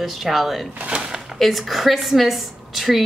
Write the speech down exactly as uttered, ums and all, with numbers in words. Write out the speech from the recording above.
This challenge is Christmas tree.